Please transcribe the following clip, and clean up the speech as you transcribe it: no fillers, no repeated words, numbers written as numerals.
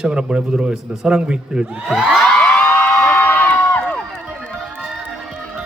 시작을 한번 해보도록 하겠습니다. 사랑비 들려드릴게요.